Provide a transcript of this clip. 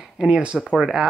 Any of the supported apps.